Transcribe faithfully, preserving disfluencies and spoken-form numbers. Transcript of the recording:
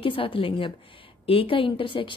के साथ लेंगे। अब ए का इंटरसेक्शन।